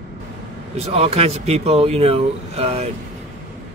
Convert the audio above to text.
There's all kinds of people, you know,